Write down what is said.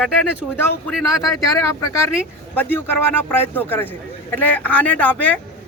ઘટે અને સુવિધાઓ પૂરી ના થાય ત્યારે આ પ્રકારની બદીઓ કરવાના પ્રયત્નો કરે છે. એટલે આને ડાબે.